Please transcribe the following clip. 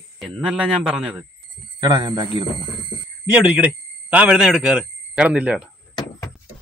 എന്നല്ല ഞാൻ പറഞ്ഞത്. ചേട്ടാ ഞാൻ ബാക്കി ഇരുന്നോ. നീ അവിടെ ഇരിക്കടേ, താൻ വരുന്ന ഇവിടെ കയറ്. കിടന്നില്ല ചേട്ടാ.